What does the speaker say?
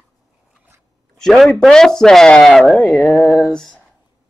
Joey Bosa, there he is.